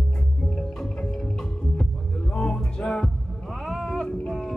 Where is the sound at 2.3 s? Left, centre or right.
Centre.